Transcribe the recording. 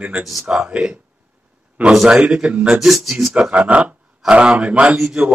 नजिस कहा है, और जाहिर है कि नजिस चीज का खाना हराम है। मान लीजिए वो।